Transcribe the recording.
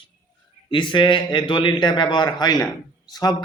ইসে এই দলিলটা ব্যবহার হয় না। সব।